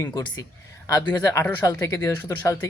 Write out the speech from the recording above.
করছি। আর 2018 সাল থেকে 2017 সাল থেকে।